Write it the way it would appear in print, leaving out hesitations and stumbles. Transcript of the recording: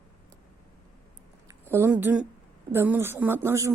Oğlum dün ben bunu formatlamışım.